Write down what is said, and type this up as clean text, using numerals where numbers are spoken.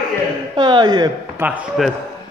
Oh, you bastard.